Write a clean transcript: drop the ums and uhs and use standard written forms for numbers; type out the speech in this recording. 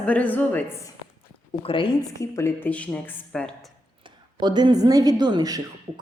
Березовець – український політичний експерт, один з найвідоміших.